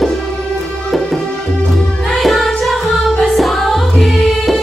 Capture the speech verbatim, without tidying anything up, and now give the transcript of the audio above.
नया जहां बसाओगे।